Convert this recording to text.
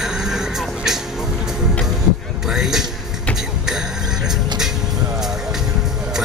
Поет гитара.